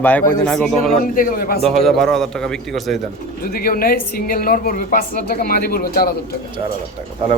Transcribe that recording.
ভাই কয়দিন আগে 10,000 12,000 টাকা বিক্রি করছে এই দেন। যদি কেউ নেয় সিঙ্গেল নর পড়বে 5,000 টাকা, মাদি পড়বে 4,000 টাকা। 4,000 টাকা। তাহলে।